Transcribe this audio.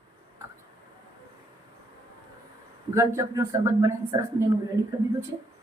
ગળચકરીનું શરબત બનાવીને સરસ મજાનું રેડી કરી દીધું છે.